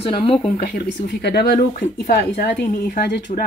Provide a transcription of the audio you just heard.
Sun ammoo kun ka hir'isuu fi ka dabaluu, kun ifaa isaatii ni ifaa jechuudha.